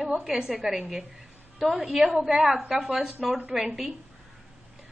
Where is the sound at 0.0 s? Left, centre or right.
Centre.